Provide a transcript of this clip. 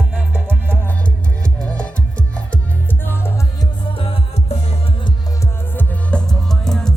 นั่งทำตาปริบ น้องอายุ30 30ทำไมยัง